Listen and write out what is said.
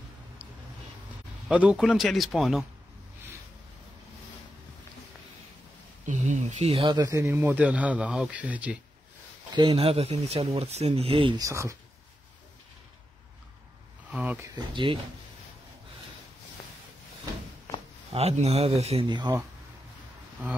هادو كلهم تاع l'Espagne. في هذا ثاني الموديل هذا، هاو كيفاه جي. كاين هذا ثاني تاع الورد ثاني هايل يسخف، ها كيفاه جي. عندنا هذا ثاني، ها.